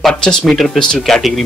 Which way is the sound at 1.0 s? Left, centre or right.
Centre.